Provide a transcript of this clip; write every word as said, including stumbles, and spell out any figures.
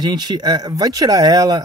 A gente é, vai tirar ela.